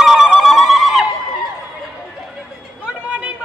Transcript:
Good morning.